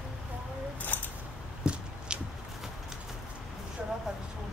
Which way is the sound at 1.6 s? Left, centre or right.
Centre.